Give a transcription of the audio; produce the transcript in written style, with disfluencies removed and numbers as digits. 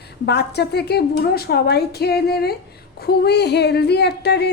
বাচ্চা থেকে বুড়ো সবাই খেয়ে নেবে। খুবই হেলদি একটা।